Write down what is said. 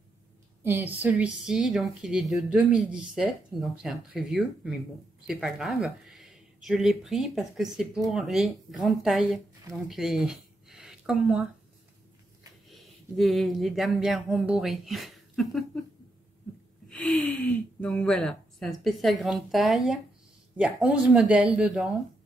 Et celui-ci, donc il est de 2017, donc c'est un très vieux, mais bon, c'est pas grave. Je l'ai pris parce que c'est pour les grandes tailles, donc les comme moi, les dames bien rembourrées. Donc voilà, c'est un spécial grande taille. Il y a 11 modèles dedans.